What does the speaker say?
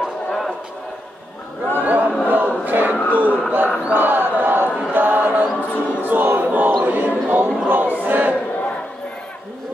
Ram lo thleng tur kan Pa Davida ram chu chawimawiin awm rawh se.